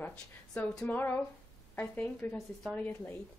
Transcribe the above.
Much. So tomorrow, I think, because it's starting to get late.